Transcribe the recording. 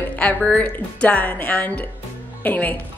I've ever done. And anyway,